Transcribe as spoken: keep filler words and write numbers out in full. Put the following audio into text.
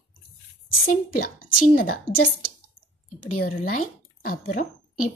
சிம்பிளாக சின்னதாக ஜஸ்ட் இப்படி ஒரு லைன், அப்புறம்.